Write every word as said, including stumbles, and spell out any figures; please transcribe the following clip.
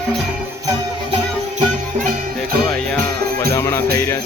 દેખો, અહીંયા વધામણા થઈ રહ્યા.